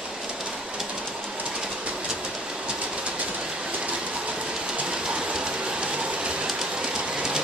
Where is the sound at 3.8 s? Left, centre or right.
Right.